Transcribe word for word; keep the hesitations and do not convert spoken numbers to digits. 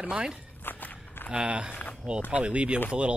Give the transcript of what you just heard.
In mind. Uh, we'll probably leave you with a little.